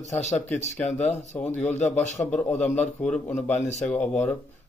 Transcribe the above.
Tashlab ketishganda, so'ng yo'lda boshqa bir odamlar ko'rib, uni больница ga olib borib.